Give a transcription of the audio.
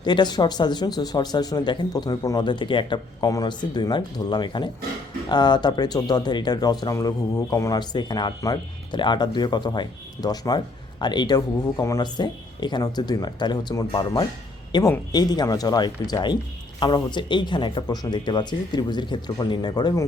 তো এটা short suggestion. So short সাজেশনে দেখেন প্রথমে 15 অধ্যায় থেকে একটা কমন আসছে, 2 মার্ক ধরলাম এখানে। তারপরে 14 অধ্যায়ের এটা রচনামূলক হুবহু কমন আসছে, এখানে 8 মার্ক, তাহলে 8 আর 2 কত হয় 10 মার্ক। আর এইটাও হুবহু কমন আসছে, এখানে হচ্ছে 2 মার্ক, তাহলে হচ্ছে মোট 12 মার্ক। এবং এই দিকে আমরা চলো আরেকটু যাই, আমরা হচ্ছে এইখানে একটা প্রশ্ন দেখতে পাচ্ছি যে ত্রিভুজের ক্ষেত্রফল নির্ণয় করো এবং